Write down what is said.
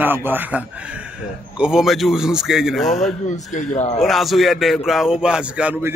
Aba kɔfɔ mɛgye wo so sika nyinaa. Wɔbɛgye wo sika nyinaa. Wona so yɛ dɛn koraa, woba sika no.